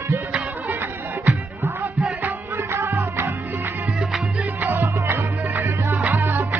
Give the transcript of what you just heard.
अपना फकीर मुझको।